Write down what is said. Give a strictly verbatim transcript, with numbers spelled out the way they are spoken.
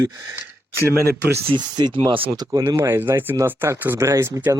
Після мене просить маслом, такого немає. Знаєте, у нас трактор збирає сміття.